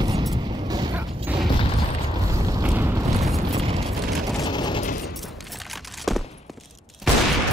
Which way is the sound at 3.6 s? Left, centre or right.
Centre.